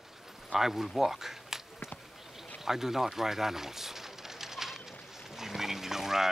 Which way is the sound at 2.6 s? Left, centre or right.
Centre.